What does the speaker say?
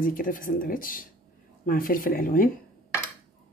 دي كده في سندوتش مع فلفل ألوان.